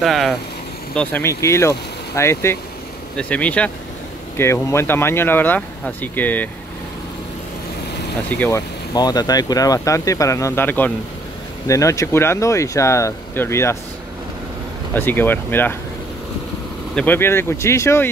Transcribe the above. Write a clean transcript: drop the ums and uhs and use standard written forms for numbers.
12.000 kilos a este de semilla, que es un buen tamaño la verdad, así que bueno, vamos a tratar de curar bastante para no andar con de noche curando y ya te olvidás. Así que bueno, mirá, después pierde el cuchillo.